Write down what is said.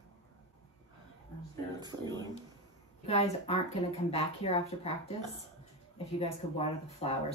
Here, it's healing. You guys aren't going to come back here after practice. If you guys could water the flowers.